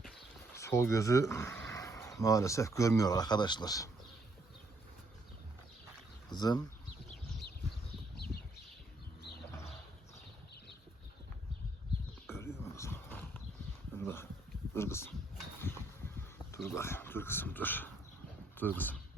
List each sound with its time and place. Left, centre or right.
0.5 s speech: centre
6.3 s speech: centre
8.1 s a sound: left
12.3 s a sound: centre
14.7 s speech: centre
16.6 s speech: centre